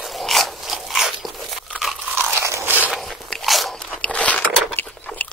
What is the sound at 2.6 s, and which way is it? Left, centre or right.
Walk, right.